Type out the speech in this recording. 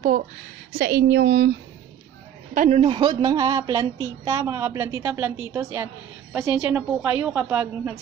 Po sa inyong panunood, mga plantita, mga kaplantita, plantitos. Yan. Pasensya na po kayo kapag